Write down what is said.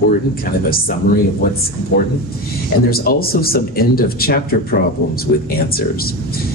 Important, kind of a summary of what's important. And there's also some end of chapter problems with answers.